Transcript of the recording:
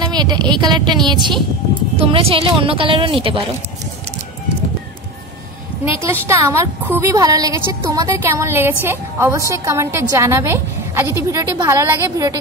আমি এই কালারটা নিয়েছি, তোমরা চাইলে অন্য কালারও নিতে পারো। নেকলেসটা আমার খুবই ভালো লেগেছে, তোমাদের কেমন লেগেছে অবশ্যই কমেন্টে জানাবে। আর যদি ভিডিওটি ভালো লাগে ভিডিওটি